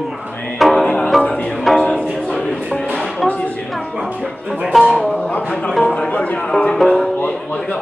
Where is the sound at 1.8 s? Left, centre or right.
Left.